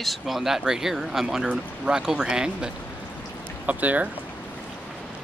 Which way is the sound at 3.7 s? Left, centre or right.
Right.